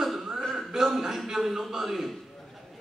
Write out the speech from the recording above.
Bill me. I ain't billing nobody.